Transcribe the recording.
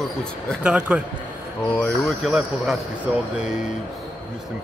Kući. Tako je. Uvek je lepo vratiti se ovde i mislim.